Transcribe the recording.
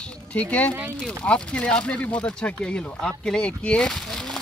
ठीक है, आपके लिए, आपने भी बहुत अच्छा किया। ये लो आपके लिए एक ये।